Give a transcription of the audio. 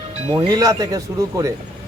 মহিলা থেকে শুরু করে।